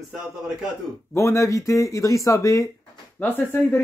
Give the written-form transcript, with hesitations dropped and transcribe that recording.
Bon invité Idriss Abe. Nasılsın?